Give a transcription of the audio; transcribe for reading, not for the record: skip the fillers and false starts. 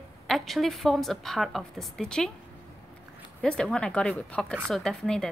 Actually forms a part of the stitching. Because that one I got it with pocket, so definitely